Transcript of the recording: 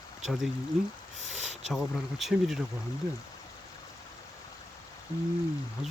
자들이 작업을 하는 걸 채밀이라고 하는데, 아주.